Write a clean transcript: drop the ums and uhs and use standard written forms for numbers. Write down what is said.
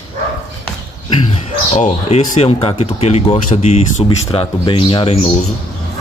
Ó, esse é um cacto que ele gosta de substrato bem arenoso.